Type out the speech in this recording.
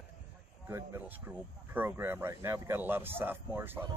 Good middle school program right now. We got a lot of sophomores, a lot of